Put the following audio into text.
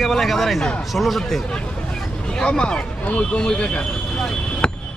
বলে 1000 আইছে 1600 তে। কমাও। কমই কমই কাকা।